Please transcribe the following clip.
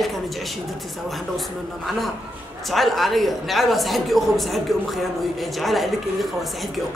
Jaceylkaana jeceshiin dartiisa waxaan dhow sameynaa. Macnaha jecel aniga nacaybaa saaxiibkii u qabo, saaxiibkii uma khiyaanoy ee jecela idinka idin qabaa saaxiibkii.